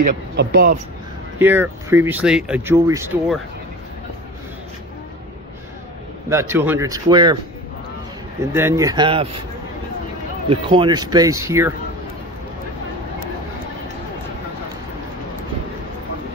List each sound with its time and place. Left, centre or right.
0.4 s speech: right
1.4 s speech: centre
6.2 s speech: centre
8.4 s speech: centre
10.5 s speech: centre